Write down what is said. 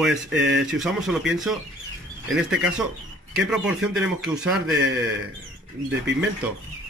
Pues si usamos solo pienso, en este caso, ¿qué proporción tenemos que usar de pigmento?